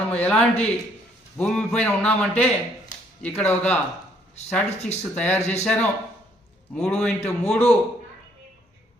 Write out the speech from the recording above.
మనం ఎలాంటి భూమి పైన ఉన్నామంటే ఇక్కడ ఒక స్టాటిస్టిక్స్ తయారు చేశాను. 3 × 3.